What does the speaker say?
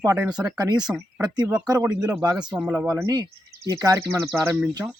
పాటైనా సరే కనీసం ప్రతి ఒక్కరు కూడా ఇందులో భాగస్వాములు అవ్వాలని ఈ కార్యక్రమాన్ని ప్రారంభించాం.